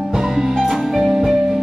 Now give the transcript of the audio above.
(no speech)